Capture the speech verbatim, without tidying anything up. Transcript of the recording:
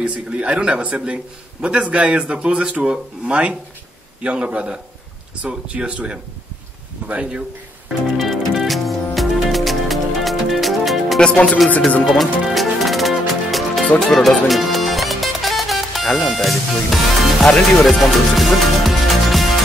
Basically, I don't have a sibling, but this guy is the closest to my younger brother. So cheers to him. Bye. Thank you. Responsible citizen, come on. Search for a dustbin. हाल्न अन्त अहिले। Aren't you a responsible citizen?